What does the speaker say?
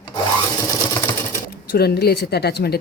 చూడండి, లేస్ అయితే అటాచ్మెంట్.